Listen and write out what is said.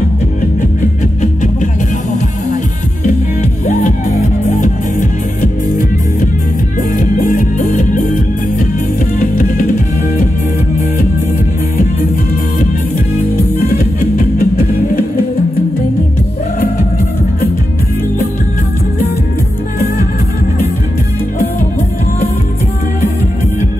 เขามากายภาพบำบัดอะไร